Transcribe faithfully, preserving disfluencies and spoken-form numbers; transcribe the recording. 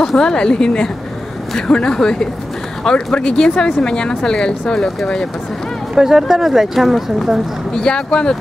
Toda la línea de una vez. Ahora, porque quién sabe si mañana salga el sol o qué vaya a pasar. Pues ahorita nos la echamos entonces. Y ya cuando